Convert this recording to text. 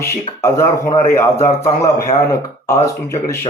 मानसिक आजार होणारे आजार चांगला भयानक. आज तुमच्याकडे.